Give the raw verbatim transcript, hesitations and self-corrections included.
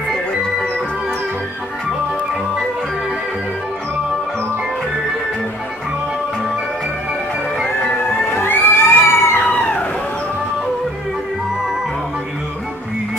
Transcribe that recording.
For the witch.